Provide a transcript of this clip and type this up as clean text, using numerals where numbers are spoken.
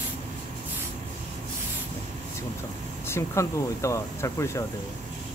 네, 지금처럼 침칸도 이따가 잘 뿌리셔야 돼요.